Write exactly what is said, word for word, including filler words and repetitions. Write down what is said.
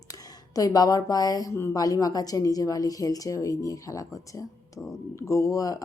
তো ওই বাবার পায়ে বালি মাখাচ্ছে, নিজে বালি খেলছে, ওই নিয়ে খেলা করছে। তো গোগো।